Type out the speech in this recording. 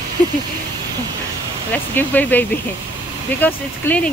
Let's give way, baby. Because it's cleaning.